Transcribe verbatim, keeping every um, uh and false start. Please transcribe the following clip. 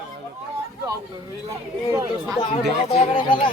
দেখেছি।